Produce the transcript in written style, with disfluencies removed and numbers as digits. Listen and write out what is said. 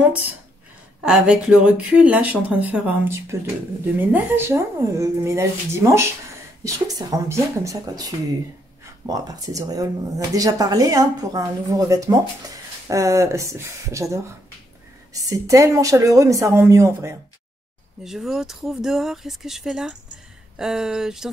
Avec le recul, là, je suis en train de faire un petit peu de ménage, hein, le ménage du dimanche. Et je trouve que ça rend bien comme ça quand tu... Bon, à part ces auréoles, on en a déjà parlé, hein, pour un nouveau revêtement. J'adore. C'est tellement chaleureux, mais ça rend mieux en vrai. Je vous retrouve dehors. Qu'est-ce que je fais là? Je suis en